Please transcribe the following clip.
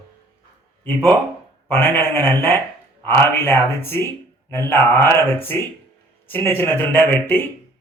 இப்போது பனங்கிழங்கு நல்லா ஆவியில் அவிச்சு நல்லா ஆற வச்சு சின்ன சின்ன துண்டாக வெட்டி.